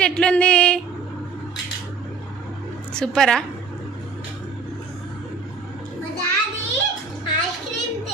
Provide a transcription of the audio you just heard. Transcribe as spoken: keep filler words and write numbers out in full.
ఎట్లుంది? సూపరా? మా daddy ice cream.